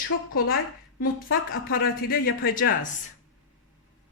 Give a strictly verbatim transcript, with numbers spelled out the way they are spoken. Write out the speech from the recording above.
Çok kolay mutfak aparatıyla yapacağız.